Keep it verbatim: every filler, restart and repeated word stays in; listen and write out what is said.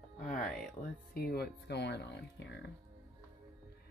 All right, let's see what's going on here.